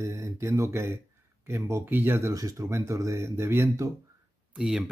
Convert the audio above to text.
Entiendo que en boquillas de los instrumentos de viento y en